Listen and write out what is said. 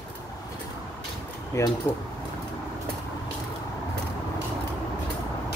Ayan po.